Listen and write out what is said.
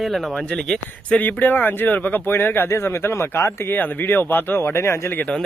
இல்லை நம்ம அஞ்சலிக்கு. சரி, இப்படியெல்லாம் அஞ்சலி ஒரு பக்கம் போயினே இருக்கு. அதே சமயத்தில் நம்ம கார்த்திகை அந்த வீடியோவை பார்த்தோம் உடனே அஞ்சலி கிட்ட வந்து.